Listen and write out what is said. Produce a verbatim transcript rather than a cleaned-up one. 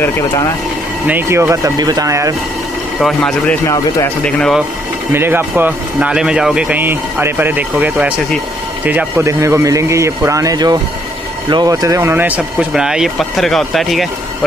करके बताना, नहीं किया होगा तब भी बताना यार। तो हिमाचल प्रदेश में आओगे तो ऐसा देखने को मिलेगा आपको, नाले में जाओगे कहीं अरे परे देखोगे तो ऐसे ऐसी चीज़ आपको देखने को मिलेंगी। ये पुराने जो लोग होते थे उन्होंने सब कुछ बनाया, ये पत्थर का होता है, ठीक है। और।